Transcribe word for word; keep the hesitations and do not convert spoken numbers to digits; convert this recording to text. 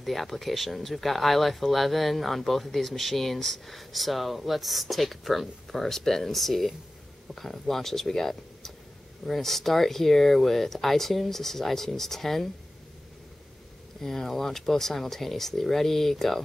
The applications. We've got iLife eleven on both of these machines, so let's take it for, for a spin and see what kind of launches we get. We're going to start here with iTunes. This is iTunes ten, and I'll launch both simultaneously. Ready, go.